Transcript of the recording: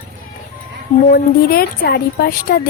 মন্দিরের চারিপাশটা।